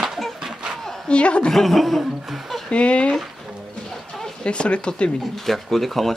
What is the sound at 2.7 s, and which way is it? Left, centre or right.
Speech, left.